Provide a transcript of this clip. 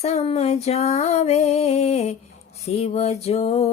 સમજાવે, શિવ જો.